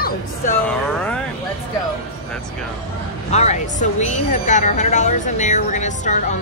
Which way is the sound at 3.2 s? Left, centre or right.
Left.